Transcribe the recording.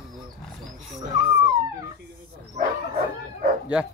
Gel.